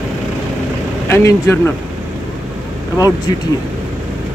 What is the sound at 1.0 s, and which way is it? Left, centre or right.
Speech, centre.